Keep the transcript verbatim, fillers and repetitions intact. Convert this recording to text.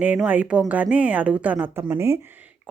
నేను అయిపోగానే అడుగుతాను అత్తమ్మని.